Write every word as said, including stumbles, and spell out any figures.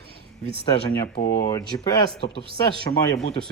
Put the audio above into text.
Відстеження по G P S, тобто все, що має бути в.